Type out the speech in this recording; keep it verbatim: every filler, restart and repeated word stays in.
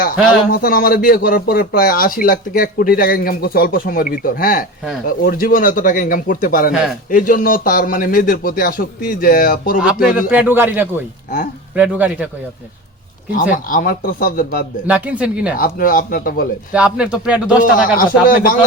আলম হাসান আমার বিয়ে করার পরে প্রায় আশি লাখ থেকে এক কোটি টাকা ইনকাম করছে অল্প সময়ের ভিতর। হ্যাঁ, হ্যাঁ। ওর জীবনে এত টাকা ইনকাম করতে পারে না, হ্যাঁ। এই জন্য তার মানে মেয়েদের প্রতি আসক্তি যে পরবর্তী আপনার প্রাডো গাড়িটা কই? হ্যাঁ, প্রাডো গাড়িটা কই আপনার? কিনছেন? আমার- আমারটা সাবজেক্ট বাদ দেন। না, কিনছেন কিনা? আপনি আপনারটা বলেন। তা আপনার তো প্রাডো দশটা টাকার কথা। আপনি যে আসলে বাংলা-